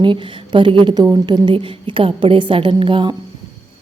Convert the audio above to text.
పరిగెడుతూ ఉంటుంది. ఇక అప్పుడే సడన్గా.